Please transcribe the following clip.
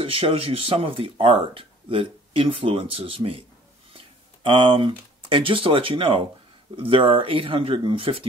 It shows you some of the art that influences me. And just to let you know, there are 850.